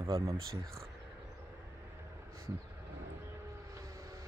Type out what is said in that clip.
אבל ממשיך.